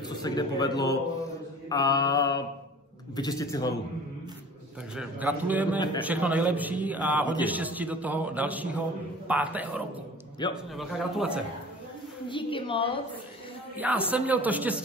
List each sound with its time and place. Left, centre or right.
0.2 s mantra: centre
4.9 s a man's voice: centre
12.3 s mantra: centre
13.7 s a man's voice: centre